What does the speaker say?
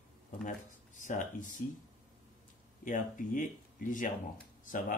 On va mettre ça ici et appuyer légèrement. Ça va.